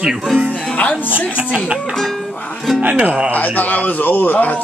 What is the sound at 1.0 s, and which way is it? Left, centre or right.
Speech, right.